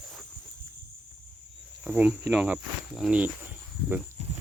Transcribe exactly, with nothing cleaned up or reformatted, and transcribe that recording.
ครับผมพี่น้องครับหลังนี้ เบิ่ง